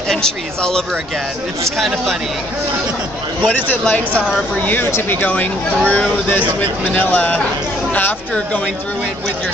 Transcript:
Entries all over again. It's kind of funny. What is it like, Sahara, for you to be going through this with Manila after going through it with your